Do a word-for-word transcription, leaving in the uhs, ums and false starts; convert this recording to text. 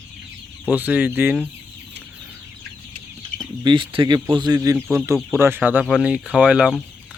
পঁচিশ দিন, বিশ থেকে পঁচিশ দিন পর্যন্ত পুরা সাদা পানি খাওয়াইলাম।